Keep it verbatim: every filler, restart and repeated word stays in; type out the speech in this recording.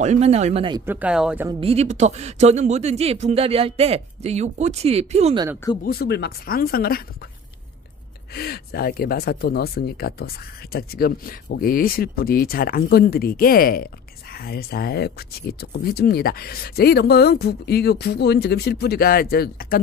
얼마나 얼마나 이쁠까요? 그냥 미리부터 저는 뭐든지 분갈이 할 때 이제 요 꽃이 피우면은 그 모습을 막 상상을 하는 거예요. 자, 이렇게 마사토 넣었으니까 또 살짝 지금 거기 실뿌리 잘 안 건드리게 이렇게 살살 굳히기 조금 해줍니다. 이제 이런 건 국, 이거 국은 지금 실뿌리가 이제 약간.